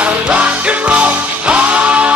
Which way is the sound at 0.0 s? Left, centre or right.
Right.